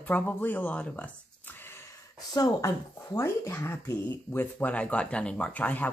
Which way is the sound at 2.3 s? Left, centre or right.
Left.